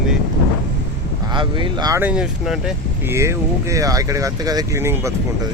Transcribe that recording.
ఆ వీళ్ళు ఆడేం చేస్తున్నా అంటే ఏ ఊకే ఇక్కడికి వస్తే కదా క్లీనింగ్ బతుకుంటుంది.